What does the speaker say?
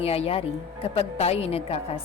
Nangyayari kapag tayo'y nagkakasala.